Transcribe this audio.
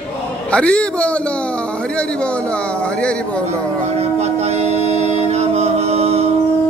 Hari ବୋଲ, ହରି ହରି ବୋଲ, ହରି ହରି ବୋଲ।